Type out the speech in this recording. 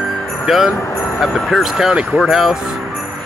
Done at the Pierce County Courthouse.